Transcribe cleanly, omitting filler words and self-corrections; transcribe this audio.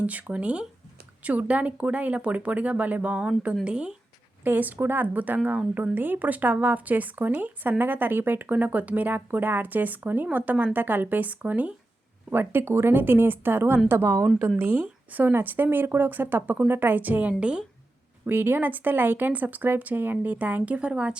ఉంచుకొని చూడ్డానికి కూడా ఇలా పొడి పొడిగా భలే బాగుంటుంది. టేస్ట్ కూడా అద్భుతంగా ఉంటుంది. ఇప్పుడు స్టవ్ ఆఫ్ చేసుకొని సన్నగా తరిగి పెట్టుకున్న కొత్తిమీర కూడా యాడ్ చేసుకొని మొత్తం అంతా కలిపేసుకొని వట్టి కూరనే తినేస్తారు, అంత బాగుంటుంది. సో నచ్చితే మీరు కూడా ఒకసారి తప్పకుండా ట్రై చేయండి. వీడియో నచ్చితే like and subscribe చేయండి. Thank you for watching.